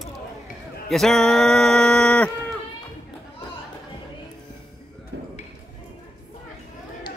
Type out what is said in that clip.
Yes, sir.